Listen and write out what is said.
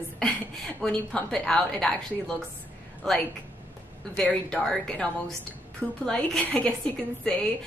When you pump it out, it actually looks like very dark and almost poop-like, I guess you can say.